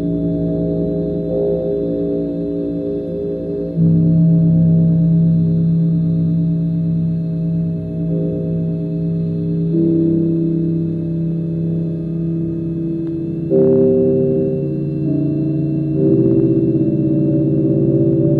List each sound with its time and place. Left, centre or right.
4.0 s gong: centre
13.5 s music: centre
14.1 s music: right
16.0 s music: centre
16.5 s a sound: right
17.1 s gong: centre